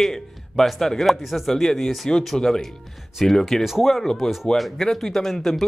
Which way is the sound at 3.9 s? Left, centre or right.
Centre.